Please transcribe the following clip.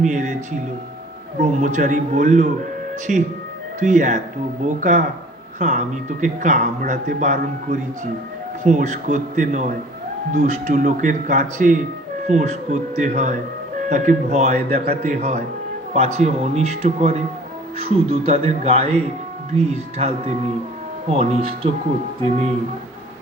মেরেছিল। ব্রহ্মচারী বলল, ছি, তুই এত বোকা, আমি তোকে কামড়াতে বারণ করেছি, ফোঁস করতে নয়। দুষ্টু লোকের কাছে ফোঁস করতে হয়, তাকে ভয় দেখাতে হয়, পাছে অনিষ্ট করে। শুধু তাদের গায়ে বিষ ঢালতে নেই, অনিষ্ট করতে নেই।